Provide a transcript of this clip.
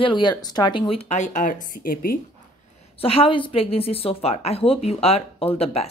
We are starting with IRCAP. So how is pregnancy so far? I hope you are all the best.